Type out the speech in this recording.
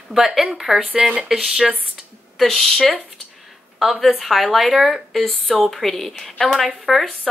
But in person, it's just the shift of this highlighter is so pretty. And when I first